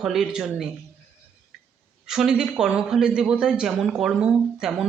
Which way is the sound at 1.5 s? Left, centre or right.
Centre.